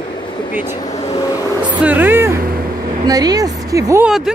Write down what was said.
Купить сыры, нарезки, воды.